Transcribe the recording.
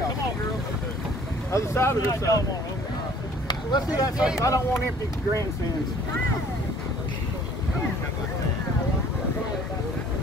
Come on, girl. Other side or this side? Let's do that side. I don't want empty grandstands.